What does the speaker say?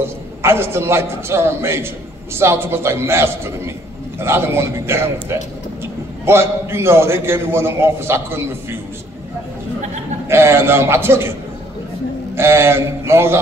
I just didn't like the term major. It sounded too much like master to me, and I didn't want to be down with that. But, you know, they gave me one of them offers I couldn't refuse. And I took it. And as long as I